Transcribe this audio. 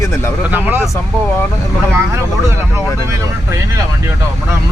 അവരൊക്കെ സംഭവമാണ്. നമ്മുടെ വാഹനം ഓടുക, നമ്മൾ on the way, നമ്മൾ ട്രെയിനിലാണ് വണ്ടി കേട്ടോ. നമ്മൾ.